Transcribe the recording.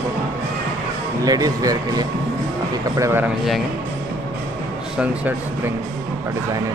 Ladies where के लिए काफ़ी कपड़े वगैरह मिल जाएंगे। सनसेट स्प्रिंग का डिज़ाइन है।